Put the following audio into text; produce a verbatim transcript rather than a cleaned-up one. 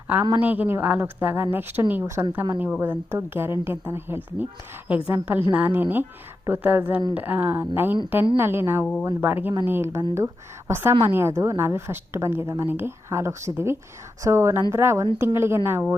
ಆ ಮನೆಗೆ ನೀವು ಹಾಲು ನೆಕ್ಸ್ಟ್ ನೀವು ಸ್ವಂತ ಮನೆ ಹೋಗೋದಂತೂ ಗ್ಯಾರಂಟಿ ಅಂತಲೇ ಹೇಳ್ತೀನಿ. ಎಕ್ಸಾಂಪಲ್ ನಾನೇ two thousand nine ಟೆನ್ನಲ್ಲಿ ನಾವು ಒಂದು ಬಾಡಿಗೆ ಮನೆಯಲ್ಲಿ ಬಂದು, ಹೊಸ ಮನೆ ಅದು, ನಾವೇ ಫಸ್ಟ್ ಬಂದಿದ್ದು ಮನೆಗೆ, ಹಾಲು ಹಾಕ್ಸಿದ್ವಿ. ಸೊ ನಂತರ ಒಂದು ತಿಂಗಳಿಗೆ ನಾವು.